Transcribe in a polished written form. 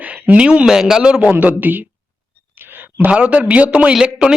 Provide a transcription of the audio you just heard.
New Mangalore বন্দর দিয়ে। ভারতের বৃহত্তম ইলেকট্রনিক